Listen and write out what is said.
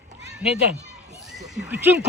Neden? Bütün